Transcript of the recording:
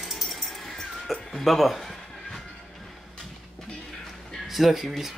Bubba. See, look, he respawned.